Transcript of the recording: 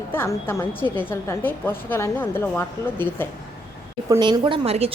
అంత మంచి రిజల్ట్, అంటే పోషకాలన్నీ అందులో వాటర్లో దిగుతాయి. ఇప్పుడు నేను కూడా.